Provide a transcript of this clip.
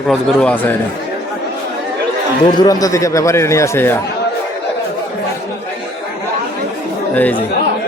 Cross গরু আছে এখানে, দূর দূরান্ত থেকে ব্যাপারী নিয়ে আসে। এই যে।